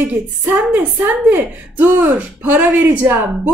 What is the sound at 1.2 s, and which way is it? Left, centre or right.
Speech, right.